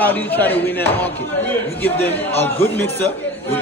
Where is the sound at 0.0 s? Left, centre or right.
Centre.